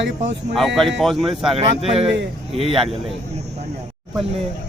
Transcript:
अवकाळी पाऊसमुळे सगळ्यांचे हे झालेलं आहे. पल्ले.